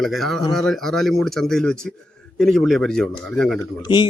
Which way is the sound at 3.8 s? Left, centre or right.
Centre.